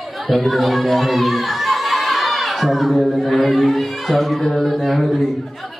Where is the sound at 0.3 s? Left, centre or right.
Centre.